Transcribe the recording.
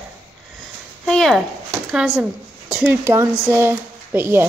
Hey, yeah, has some two guns there, but yeah.